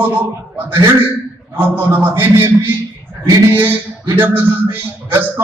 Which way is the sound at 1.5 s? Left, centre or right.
Right.